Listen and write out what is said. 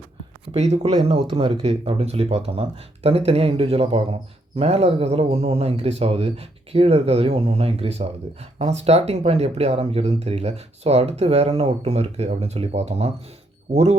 இப்போ இதுக்குள்ளே என்ன ஒத்துமை இருக்குது அப்படின்னு சொல்லி பார்த்தோம்னா, தனித்தனியாக இண்டிவிஜுவலாக பார்க்கணும். மேலே இருக்கிறதுல ஒன்று ஒன்றா இன்க்ரீஸ் ஆகுது, கீழே இருக்கிறதுலையும் ஒன்று ஒன்றா இன்க்ரீஸ் ஆகுது. ஆனால் ஸ்டார்டிங் பாயிண்ட் எப்படி ஆரம்பிக்கிறதுன்னு தெரியல. ஸோ அடுத்து வேறு என்ன ஒற்றுமை இருக்குது அப்படின்னு சொல்லி பார்த்தோம்னா, ஒரு